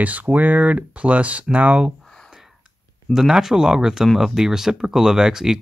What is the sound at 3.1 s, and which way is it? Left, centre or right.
Speech, centre.